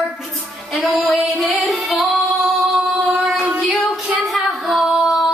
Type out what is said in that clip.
And waited for. You can have all.